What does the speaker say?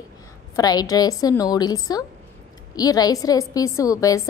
Fried rice, noodles. ఈ rice recipes veg.